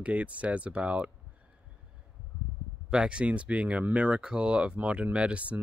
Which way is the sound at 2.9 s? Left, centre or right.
Centre.